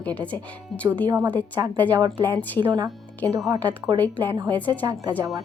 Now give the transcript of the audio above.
কেটেছে। যদিও আমাদের চাকদা যাওয়ার প্ল্যান ছিল না, কিন্তু হঠাৎ করেই প্ল্যান হয়েছে চাকদা যাওয়ার।